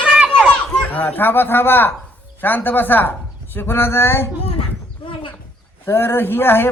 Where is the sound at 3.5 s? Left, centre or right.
Left.